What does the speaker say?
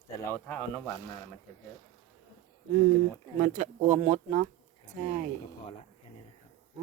แต่เราถ้าเอาน้ำหวานมามันจะเยอะ อืมมันจะกลัวมดเนาะ ใช่ ก็พอละแค่นี้นะครับ